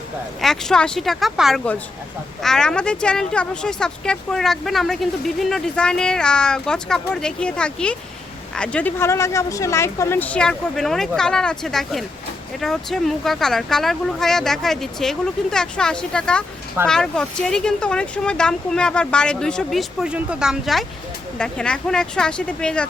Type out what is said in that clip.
180 টাকা পার গজ। আর আমাদের চ্যানেলটি অবশ্যই সাবস্ক্রাইব করে রাখবেন, আমরা কিন্তু বিভিন্ন ডিজাইনের গজ কাপড় দেখিয়ে থাকি। আর যদি ভালো লাগে অবশ্যই like, comment, share করবেন। অনেক কালার আছে দেখেন, এটা হচ্ছে মুগা কালার। কালারগুলো ভাইয়া দেখাই দিচ্ছে। এগুলো কিন্তু 180 টাকা পার গজ। চেরি কিন্তু অনেক সময় দাম কমে আবার বাড়ে, 220 পর্যন্ত দাম যায়। দেখেন এখন 180-তে পেয়ে যাচ্ছে।